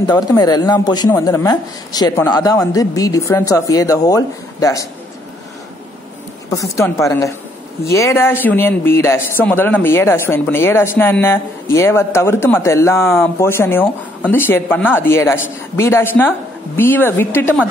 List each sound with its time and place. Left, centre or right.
0.0 s a man's voice: centre
6.5 s a man's voice: centre